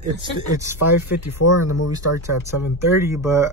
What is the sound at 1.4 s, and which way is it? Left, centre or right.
Speech, left.